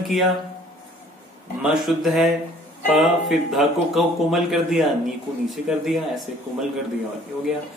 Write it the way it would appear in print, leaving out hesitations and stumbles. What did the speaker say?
किया, म शुद्ध है, प फिर ध को कोमल कर दिया, नी को नीचे कर दिया, ऐसे कोमल कर दिया और ये हो गया।